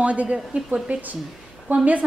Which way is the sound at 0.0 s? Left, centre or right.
Right.